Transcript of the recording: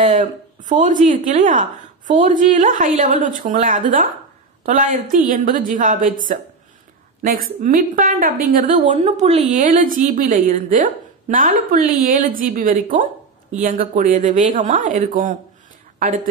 4G இருக்கு இல்லையா, 4Gல high லெவல்னு வச்சுக்கோங்களேன், அதுதான் 980 ஜிகாபிட்ஸ். Next mid pant அப்படிங்கிறது 1.7 ஜிபில இருந்து 4.7 ஜிபி வரைக்கும் இயங்கக்கூடியது, வேகமா இருக்கும். அடுத்து.